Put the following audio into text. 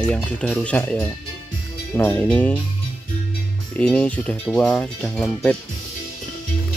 Yang sudah rusak ya. Nah, ini sudah tua, sudah ngelempit.